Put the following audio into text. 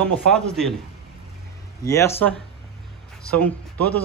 Almofadas dele. E essa são todas.